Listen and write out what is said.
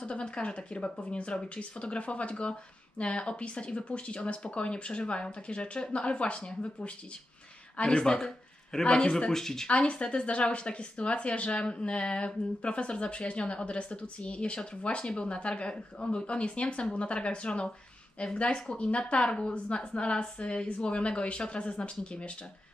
To do wędkarza taki rybak powinien zrobić, czyli sfotografować go, opisać i wypuścić. One spokojnie przeżywają takie rzeczy. No ale właśnie, wypuścić. A rybak i wypuścić. A niestety zdarzały się takie sytuacje, że profesor zaprzyjaźniony od restytucji jesiotrów właśnie był na targach, on jest Niemcem, był na targach z żoną w Gdańsku i na targu znalazł złowionego jesiotra ze znacznikiem jeszcze.